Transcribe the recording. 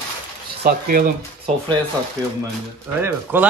Saklayalım. Sofraya saklayalım bence. Öyle mi? Kolay.